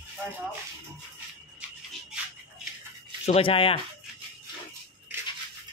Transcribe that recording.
สุภชัยอ่ะ